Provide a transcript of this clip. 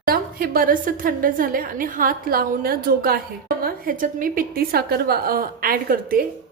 आता हे बरंचसं थंड झाले आणि हात लावण्याजोगं आहे. मग ह्याच्यात मी पिट्टी साखर ॲड करते.